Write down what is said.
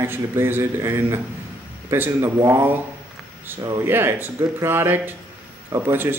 Actually place it in the wall. So yeah, it's a good product. Purchase.